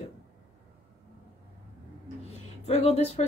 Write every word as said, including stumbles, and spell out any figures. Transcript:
Virgo, this person.